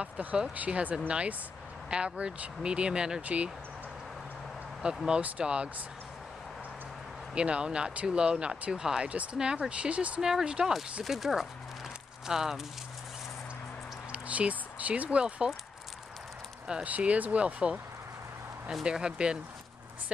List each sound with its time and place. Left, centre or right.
0.0 s speech: right
3.2 s speech: right
4.9 s speech: centre
7.3 s speech: centre
10.2 s speech: centre
14.1 s speech: right
16.8 s speech: right
18.9 s speech: centre